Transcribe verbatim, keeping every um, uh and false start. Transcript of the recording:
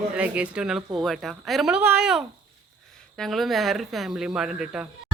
ലഗേജിട്ട് ഞങ്ങൾ പോവാട്ടോ. ഐറമ്മള് വായോ? ഞങ്ങൾ വേറൊരു ഫാമിലിയും പാടുണ്ട് കേട്ടോ.